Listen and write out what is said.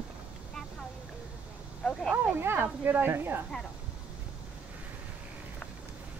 That's how you do the brake. Okay. Oh, yeah, that's a good idea. Pedal.